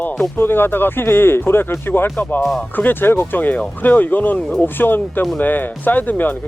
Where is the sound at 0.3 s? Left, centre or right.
Left.